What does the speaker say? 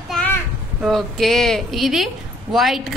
Okay, ఇది white.